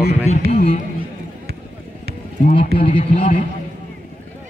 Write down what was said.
में। करते हुए के खिलाड़ी।